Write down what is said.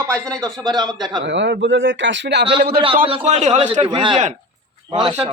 পাইছে নাকি দর্শক ভাইরা আমাকে দেখাবে। আমার বোঝা যায় কাশ্মীরি আপেলের মধ্যে top quality Holstein Friesian. Holstein.